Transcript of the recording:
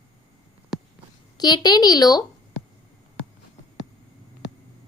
কেটে নিল।